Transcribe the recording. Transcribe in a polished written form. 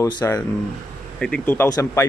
I think 2005.